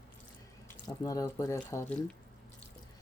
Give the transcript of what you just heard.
আপনারাও করে খাবেন।